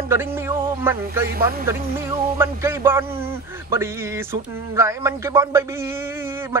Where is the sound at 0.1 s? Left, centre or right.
Centre.